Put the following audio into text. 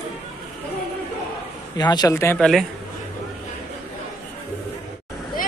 यहाँ चलते हैं पहले।